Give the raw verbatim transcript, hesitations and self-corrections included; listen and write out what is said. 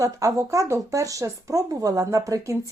Авокадо вперше спробувала наприкінці.